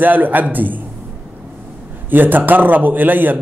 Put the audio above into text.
Yazaalu cabdii yataqarabu ilaya.